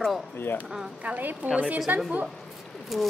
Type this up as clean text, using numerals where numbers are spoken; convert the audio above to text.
Iya. Heeh. Kalih Ibu sinten, Bu? Bu.